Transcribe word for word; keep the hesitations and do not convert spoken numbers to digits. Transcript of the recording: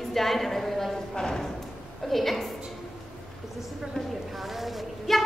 He's done, and I really like his products. Okay, next. Is this super gonna be a powder that you just? Yeah.